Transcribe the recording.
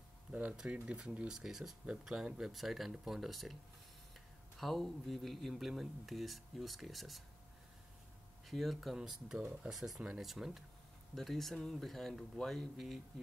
There are three different use cases: WebClient, website, and point of sale. How we will implement these use cases? Here comes the access management. The reason behind why we